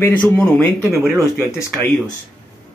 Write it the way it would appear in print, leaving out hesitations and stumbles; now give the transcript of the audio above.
Ven, es un monumento en memoria de los estudiantes caídos.